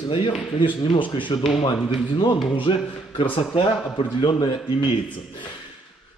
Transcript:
Наверх, конечно, немножко еще до ума не доведено, но уже красота определенная имеется.